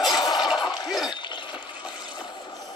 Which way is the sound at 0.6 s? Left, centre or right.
Left.